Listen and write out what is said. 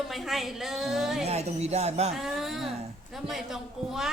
ไม่ให้เลย ง่ายต้องมีได้บ้าง แล้วไม่ต้องกลัว